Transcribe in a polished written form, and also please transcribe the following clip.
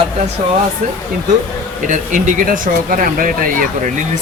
সহ আছে, কিন্তু এটার ইন্ডিকেটর সহকারে আমরা এটা ইয়ে করে।